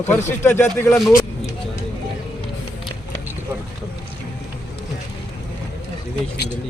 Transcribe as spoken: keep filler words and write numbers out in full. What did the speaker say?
ಪರಿಶಿಷ್ಟ ಜಾತಿಗಳ ನೂರು ಅಧಿವೇಶನದಲ್ಲಿ.